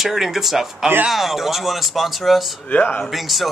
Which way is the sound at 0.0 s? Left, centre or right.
Centre.